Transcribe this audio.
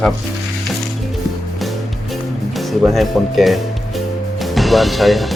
ครับ ซื้อไปให้คนแก่ที่บ้านใช้ฮะ